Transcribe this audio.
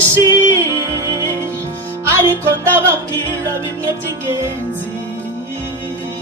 Ariko ndababwira bimwe by'ingenzi.